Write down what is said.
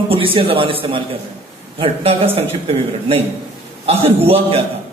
पुलिसिया जबान इस्तेमाल कर रहे हैं, घटना का संक्षिप्त विवरण नहीं, आखिर हुआ क्या था।